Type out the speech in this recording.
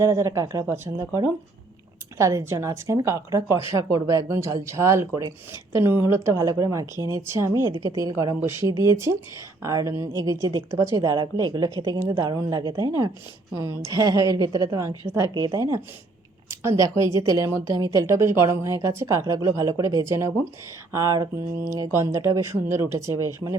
যারা যারা কাঁকড়া পছন্দ করো তাদের জন্য আজকে আমি কাঁকড়া কষা করবো একদম ঝাল ঝাল করে। তো নুন হলুদটা ভালো করে মাখিয়ে নিচ্ছি আমি। এদিকে তেল গরম বসিয়ে দিয়েছি। আর এগুলো যে দেখতে পাচ্ছ এই দাঁড়াগুলো, এগুলো খেতে কিন্তু দারুণ লাগে, তাই না? হ্যাঁ, এর ভেতরে তো মাংস থাকে, তাই না? আর দেখো এই যে তেলের মধ্যে আমি তেলটা বেশ গরম হয়ে গেছে, কাঁকড়াগুলো ভালো করে ভেজে নেব। আর গন্ধটা বেশ সুন্দর উঠেছে, বেশ মানে।